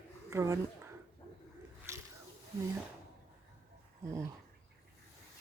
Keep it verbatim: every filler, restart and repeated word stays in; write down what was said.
ร้อน เนี่ย โอ้